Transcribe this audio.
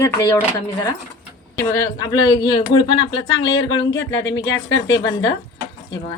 घेतलं एवढं कमी जरा. हे बघा, आपलं हे गुळ पण आपलं चांगलं एरगळून घेतलं. तर मी गॅस करते बंद. हे बघा.